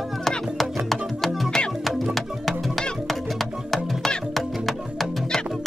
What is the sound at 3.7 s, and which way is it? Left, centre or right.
Music, centre.